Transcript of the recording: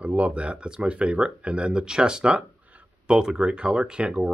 I love that. That's my favorite. And then the chestnut, both a great color. Can't go